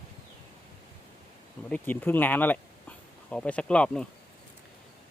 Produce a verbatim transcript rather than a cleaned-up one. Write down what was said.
ไม่ได้กินพึ่งนานนั่นแหละ ขอไปสักรอบหนึ่ง